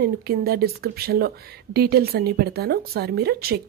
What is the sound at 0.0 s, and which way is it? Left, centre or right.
A woman's voice, right.